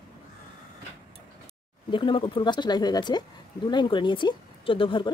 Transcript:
দেখুন আমার ফুল গাছটা সেলাই হয়ে গেছে, দু লাইন করে নিয়েছি, 14 ঘর করে।